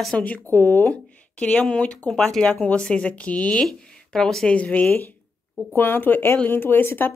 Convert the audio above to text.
De cor. Queria muito compartilhar com vocês aqui, para vocês verem o quanto é lindo esse tapete.